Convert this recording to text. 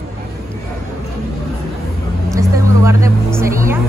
Este es un lugar de pupusería.